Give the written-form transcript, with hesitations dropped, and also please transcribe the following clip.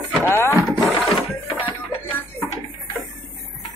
हाँ।